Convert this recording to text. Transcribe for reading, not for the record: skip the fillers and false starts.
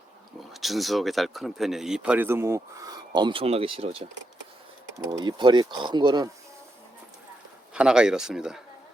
뭐 준수하게 잘 크는 편이에요. 이파리도 뭐 엄청나게 실어져. 뭐 이파리 큰 거는 하나가 이렇습니다.